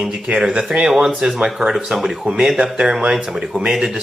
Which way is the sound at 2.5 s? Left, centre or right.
Right.